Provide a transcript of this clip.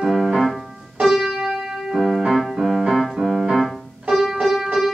(no speech)